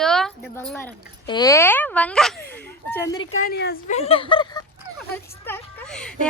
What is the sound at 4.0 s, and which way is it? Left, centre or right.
Speech, centre.